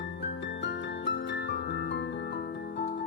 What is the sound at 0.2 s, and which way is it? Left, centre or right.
Music, left.